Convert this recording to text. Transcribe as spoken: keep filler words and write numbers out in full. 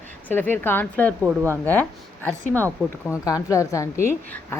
சில பேர் கார்ன்ஃப்ளவர் போடுவாங்க, அரிசி மாவு போட்டுக்கோங்க கார்ன்ஃப்ளவர் தாண்டி.